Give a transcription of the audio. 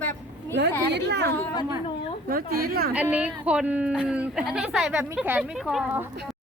แล้วจี๊ดล่ะ แล้วจี๊ดล่ะ อันนี้คน อันนี้ใส่แบบมีแขนมีคอ